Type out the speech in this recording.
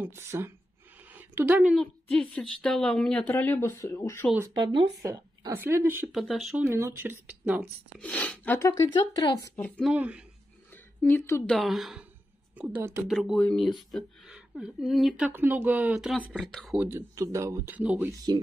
Туда минут 10 ждала. У меня троллейбус ушел из-под носа, а следующий подошел минут через 15. А так идет транспорт, но не туда, куда-то в другое место. Не так много транспорта ходит туда, вот в Новые Химки.